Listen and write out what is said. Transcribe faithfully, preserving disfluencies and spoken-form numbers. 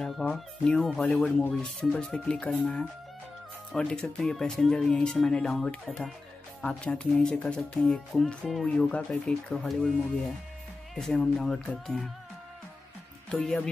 होगा new Hollywood movies, simple इस पर क्लिक करना है और देख सकते हैं ये पैसेंजर यहीं से मैंने डाउनलोड किया था। आप चाहें तो यहीं से कर सकते हैं। ये कुंफू योगा करके एक हॉलीवुड मूवी है, इसे हम डाउनलोड करते हैं। तो ये अभी।